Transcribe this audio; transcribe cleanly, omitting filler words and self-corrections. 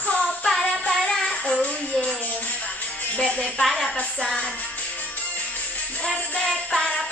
Para parar, oh yeah. Verde para pasar. Verde para.